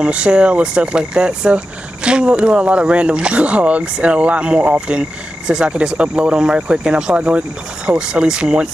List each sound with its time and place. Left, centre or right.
0.0 s speech: right